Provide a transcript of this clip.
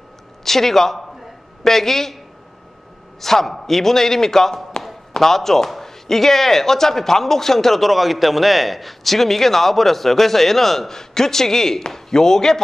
7이가 빼기 3, 2분의 1입니까? 나왔죠? 이게 어차피 반복 형태로 돌아가기 때문에 지금 이게 나와버렸어요. 그래서 얘는 규칙이 요게.